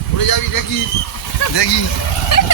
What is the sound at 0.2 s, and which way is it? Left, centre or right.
Speech, left.